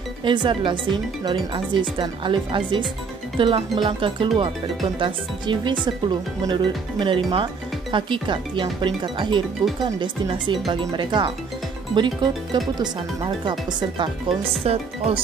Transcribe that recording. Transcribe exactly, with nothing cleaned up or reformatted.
Ezad Lazim, Noryn Aziz dan Aliff Aziz telah melangkah keluar dari pentas G V sepuluh menurut menerima hakikat yang peringkat akhir bukan destinasi bagi mereka. Berikut keputusan markah peserta konsert All.